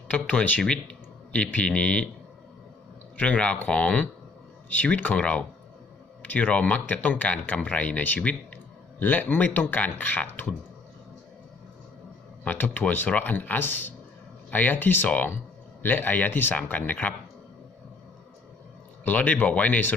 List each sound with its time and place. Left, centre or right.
0.1 s speech: left
3.2 s speech: centre
12.5 s speech: left
19.0 s speech: left